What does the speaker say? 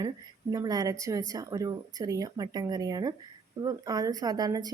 നമ്മൾ അരച്ച് വെച്ച ഒരു ചെറിയ മട്ടൻ കറിയാണ്. അപ്പം അത് സാധാരണ.